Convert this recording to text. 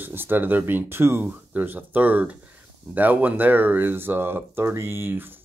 Instead of there being two, there's a third. That one there is 30.